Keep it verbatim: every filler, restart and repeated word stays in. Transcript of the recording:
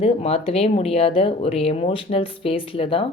மாற்றவே முடியாத ஒரு எமோஷ்னல் ஸ்பேஸில் தான்.